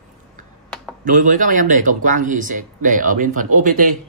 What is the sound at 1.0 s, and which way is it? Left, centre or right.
Speech, right.